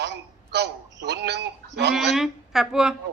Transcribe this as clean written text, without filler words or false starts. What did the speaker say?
9 0 1 2 ไหม ค่ะปู่